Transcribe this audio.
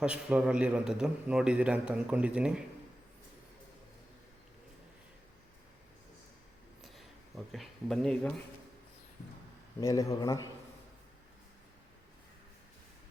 First ಫ್ಲೋರಲ್ಲಿರುವಂಥದ್ದು ನೋಡಿದ್ದೀರಾ ಅಂತ ಅಂದ್ಕೊಂಡಿದ್ದೀನಿ. ಓಕೆ, ಬನ್ನಿ ಈಗ ಮೇಲೆ ಹೋಗೋಣ.